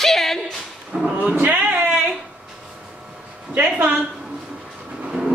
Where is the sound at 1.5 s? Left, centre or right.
Right.